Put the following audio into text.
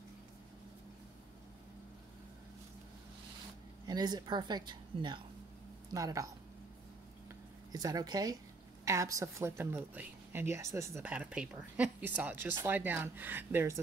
And is it perfect? No, not at all. Is that okay? Abso-flippin-lutely. And yes, this is a pad of paper. You saw it just slide down. There's the